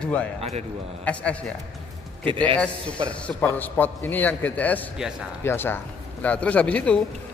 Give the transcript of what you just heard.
Dua ya? Ada dua. SS ya. GTS Super Sport. Ini yang GTS biasa. Biasa. Nah, terus habis itu